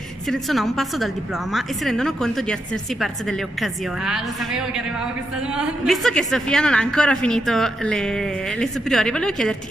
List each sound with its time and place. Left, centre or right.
0.3 s a woman's voice: centre